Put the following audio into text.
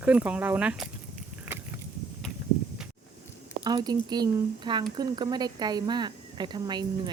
ขึ้นของเรานะ เอาจริงๆ ทางขึ้นก็ไม่ได้ไกลมาก แต่ทำไมเหนื่อย